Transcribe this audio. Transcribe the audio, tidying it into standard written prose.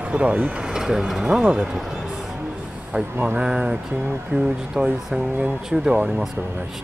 プラ1.7で撮ってます。はい、まあね、緊急事態宣言中ではありますけどね、